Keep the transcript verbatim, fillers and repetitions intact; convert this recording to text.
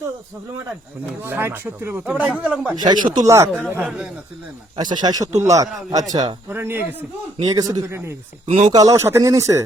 ষাট সত্তরের মতো। ষাট সত্তর লাখ। আচ্ছা, ষাট সত্তর লাখ। আচ্ছা, ওরা নিয়ে গেছে। নিয়ে গেছে। ওরা নিয়ে গেছে। নৌকালাও সাথে নিয়ে নিছে।